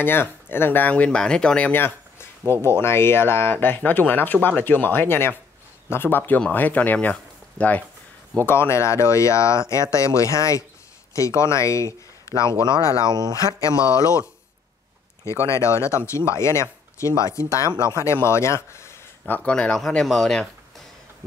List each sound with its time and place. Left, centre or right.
0.0 s speech: left; by 1.7 s centre
1.7 s speech: left
8.5 s speech: left
13.0 s speech: right
13.6 s speech: left
15.2 s speech: left
19.2 s speech: left
19.5 s speech: centre